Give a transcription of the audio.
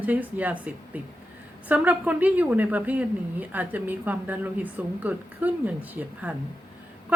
ใช้ยาเสพติด สำหรับคนที่อยู่ในประเภทนี้อาจจะมีความดันโลหิตสูงเกิดขึ้นอย่างเฉียบพลัน